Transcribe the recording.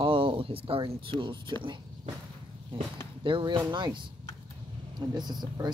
All his garden tools to me. They're real nice. And this is the first.